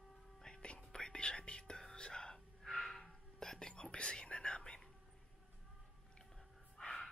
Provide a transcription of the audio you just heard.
I think pwede siya dito sa dating opisina namin.